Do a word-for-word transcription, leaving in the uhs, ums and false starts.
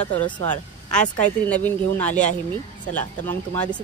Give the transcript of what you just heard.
तोरसवाड. आज काहीतरी नवीन घेऊन आले आहे मी. चला तर मग तुम्हाला दिसत.